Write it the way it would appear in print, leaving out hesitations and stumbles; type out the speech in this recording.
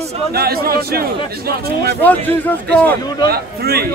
No, it's not two. It's not two, my brother. What Jesus God? Three.